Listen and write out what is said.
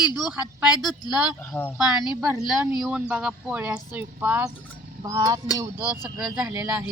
हातपाय धुतलं, पाणी भरलं आणि येऊन बघा पोळ्या, स्वयंपाक, भात, निवद सगळं झालेलं आहे.